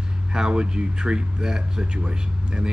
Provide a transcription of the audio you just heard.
How would you treat that situation? And the